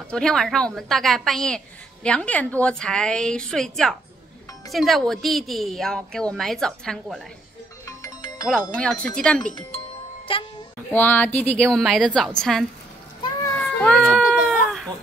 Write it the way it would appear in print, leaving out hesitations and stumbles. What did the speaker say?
昨天晚上我们大概半夜2点多才睡觉，现在我弟弟要给我买早餐过来，我老公要吃鸡蛋饼。짠！哇，弟弟给我买的早餐，哇！